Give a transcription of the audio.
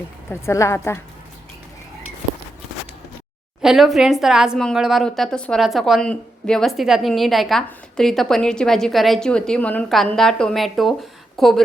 तर चला आता. हॅलो फ्रेंड्स, तर आज मंगळवार होता, तर स्वराचा कॉल व्यवस्थित आणि नीट आहे का. तर इथं पनीरची भाजी करायची होती, म्हणून कांदा, टोमॅटो, खोबरं.